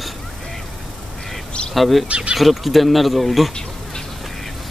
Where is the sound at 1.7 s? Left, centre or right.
Centre.